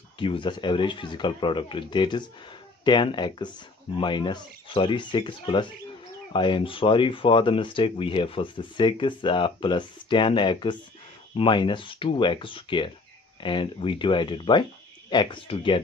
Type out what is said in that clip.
gives us average physical productivity, that is 10x minus, sorry, 6 plus, I am sorry for the mistake, we have first 6 plus 10x minus 2x square, and we divided by x to get.